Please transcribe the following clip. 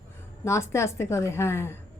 না, আস্তে আস্তে করে, হ্যাঁ।